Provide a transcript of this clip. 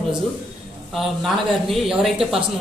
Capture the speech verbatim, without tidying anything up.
రోజు నాన్నగారిని ఎవరైతే పర్సన్.